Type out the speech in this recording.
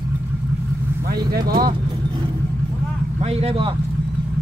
มาอีกได้บ่ มาอีกได้บ่